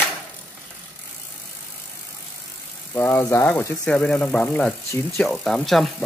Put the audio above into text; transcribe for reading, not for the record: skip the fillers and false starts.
Và giá của chiếc xe bên em đang bán là 9.800.000.